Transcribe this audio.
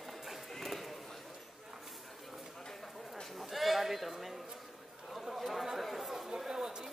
Ah, se me ha puesto el árbitro en medio.